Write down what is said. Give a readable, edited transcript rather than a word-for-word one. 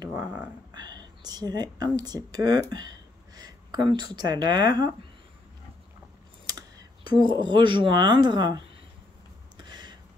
Devoir tirer un petit peu comme tout à l'heure pour rejoindre.